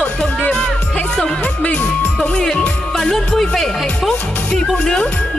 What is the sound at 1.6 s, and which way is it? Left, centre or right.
Music, left.